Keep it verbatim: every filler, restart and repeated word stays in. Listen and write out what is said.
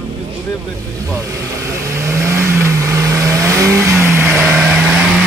Піздуни, блядь, наїбали.